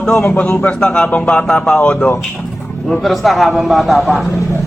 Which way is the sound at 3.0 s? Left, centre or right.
Centre.